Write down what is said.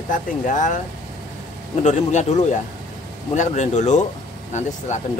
Kita tinggal ngendorin murnya dulu ya. Murnya kendorin dulu, nanti setelah kendor.